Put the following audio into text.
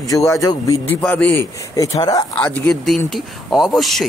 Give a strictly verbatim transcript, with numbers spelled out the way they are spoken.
যোগাযোগ বৃদ্ধি পাবে। এছাড়া আজকের দিনটি অবশ্যই।